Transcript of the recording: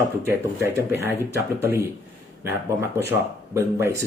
อบถูกใจตรงใจจังไปหาหยิบจับลอตเตอรี่นะครับ บ่มักบ่ชอบเบิ่งไว้